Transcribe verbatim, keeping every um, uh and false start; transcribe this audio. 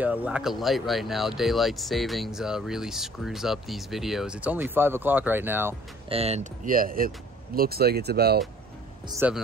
Uh, lack of light right now. Daylight savings uh, really screws up these videos. It's only five o'clock right now, and yeah, it looks like it's about seven.